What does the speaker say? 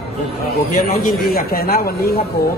โอเคน้องยินดีกับแกนะวันนี้ครับผม